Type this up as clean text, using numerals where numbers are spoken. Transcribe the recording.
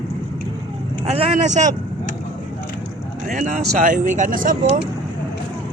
Ala na, Sab. Ayan o, sa highway ka na, Sab, oh.